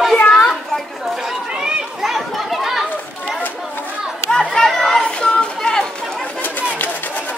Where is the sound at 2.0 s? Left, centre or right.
Centre.